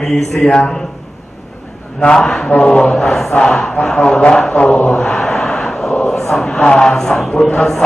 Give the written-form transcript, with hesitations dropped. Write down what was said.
มีเสียง นะโมตัสสะภะคะวะโต สัมมาสัมพุทธัสสะ